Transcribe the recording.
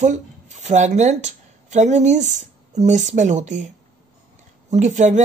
Fragrant, fragrant means उनमें smell होती है, उनकी।